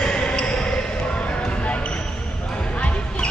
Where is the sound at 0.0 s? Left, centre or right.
Left.